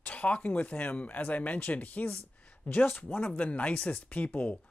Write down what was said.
Talking with him, as I mentioned, he's just one of the nicest people.